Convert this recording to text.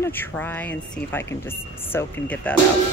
I'm gonna try and see if I can just soak and get that out.